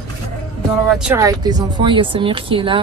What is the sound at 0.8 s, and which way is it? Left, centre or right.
Speech, centre.